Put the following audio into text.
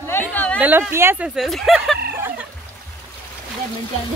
De los pies.